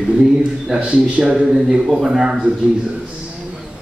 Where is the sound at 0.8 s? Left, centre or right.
Centre.